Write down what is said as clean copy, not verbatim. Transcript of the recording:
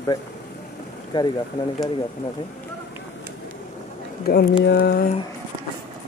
गारि गाखोनानै गामिया।